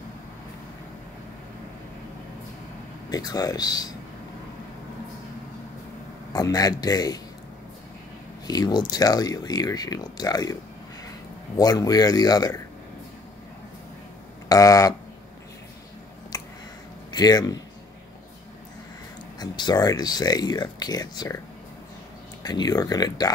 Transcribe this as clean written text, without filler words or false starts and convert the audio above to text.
Because on that day, he will tell you, he or she will tell you, one way or the other, Jim, I'm sorry to say you have cancer and you are going to die.